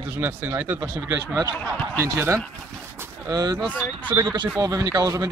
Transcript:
Drużyny FC United. Właśnie wygraliśmy mecz 5-1. No, z przebiegu pierwszej połowy wynikało, że będzie